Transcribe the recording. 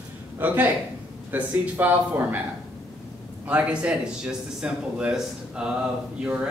Okay, the Sietch file format. Like I said, it's just a simple list of